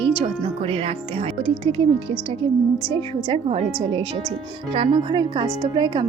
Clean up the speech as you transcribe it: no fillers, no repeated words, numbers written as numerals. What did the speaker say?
যত্ন করে রাখতে হয়। ওদিক থেকে মিটকেসটাকে মুছে সোজা ঘরে চলে এসেছি। রান্নাঘরের কাজ তো প্রায়।